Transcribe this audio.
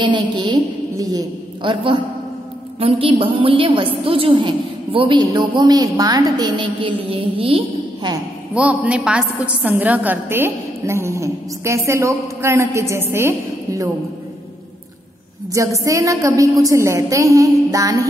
देने के लिए, और वह उनकी बहुमूल्य वस्तु जो है वो भी लोगों में बांट देने के लिए ही है। वो अपने पास कुछ संग्रह करते नहीं हैं। कैसे लोग? कर्ण के जैसे लोग। जग से न कभी कुछ लेते हैं, दान।